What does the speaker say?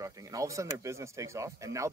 And all of a sudden their business takes off, and now